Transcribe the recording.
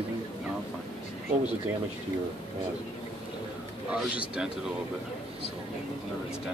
No, I'm fine. What was the damage to your mask? I was just dented a little bit, so whenever it's dented.